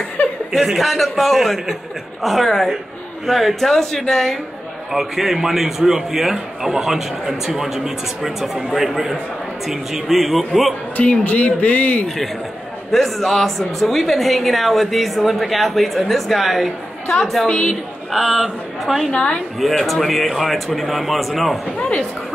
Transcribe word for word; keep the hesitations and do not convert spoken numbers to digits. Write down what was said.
It's kind of bowing. All right. All right, tell us your name. Okay, my name's Rion Pierre. I'm a hundred and two hundred meter sprinter from Great Britain. Team G B. Whoop, whoop. Team G B. This is awesome. So we've been hanging out with these Olympic athletes, and this guy. Top speed of twenty-nine? Yeah, twenty-eight high, twenty-nine miles an hour. That is